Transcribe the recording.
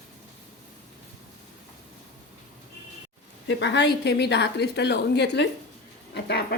हे पहा, इथे मी 10 क्रिस्टल लावून घेतले. आता आपण